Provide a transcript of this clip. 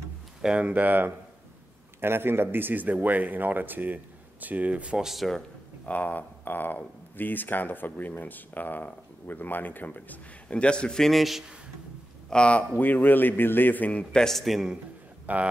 And I think that this is the way in order to foster these kind of agreements with the mining companies. And just to finish, we really believe in testing.